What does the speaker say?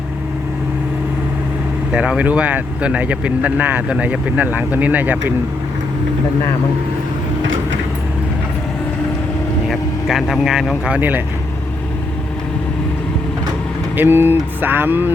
แต่เราไม่รู้ว่าตัวไหนจะเป็นด้านหน้า ตัวไหนจะเป็นด้านหลัง ตัวนี้น่าจะเป็น ด้านหน้ามั้ง นี่ครับ การทำงานของเขานี่แหละ M3